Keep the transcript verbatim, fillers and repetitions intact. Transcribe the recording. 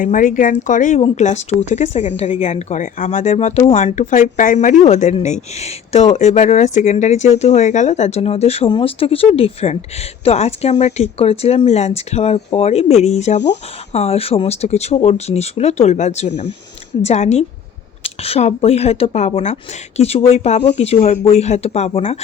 Primary grant করে এবং class two থেকে সেকেন্ডারি গ্র্যান্ট করে। আমাদের মতো one two five primary ওদের নেই। তো এবার ওরা সেকেন্ডারি যেহেতু হয়ে গেল, তার জন্য ওদের সমস্ত কিছু ডিফারেন্ট। তো আজকে আমরা ঠিক করেছিলাম লাঞ্চ খাওয়ার পরই বেরিয়ে যাব সমস্ত কিছু ওর জিনিসগুলো তোলবার জন্য। জানি সব বই হয়তো পাবো না, কিছু বই পাবো, কিছু বই হয়তো পাবো না।